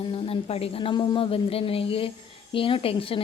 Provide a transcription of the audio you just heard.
ನನ್ನ ಪಾಡಿಗೆ. ನಮ್ಮಮ್ಮ ಬಂದರೆ ನನಗೆ ಏನೂ ಟೆನ್ಷನ್.